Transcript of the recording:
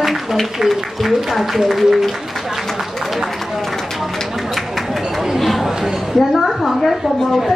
女士表達謝意。仁愛堂嘅服務。